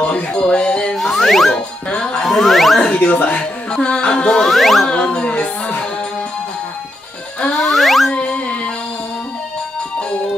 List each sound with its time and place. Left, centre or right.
0.0 s music: left
0.9 s music: centre
1.9 s speech: centre
2.2 s music: centre
2.9 s speech: left; by 4.8 s centre
4.8 s music: centre
7.5 s music: centre
8.1 s music: left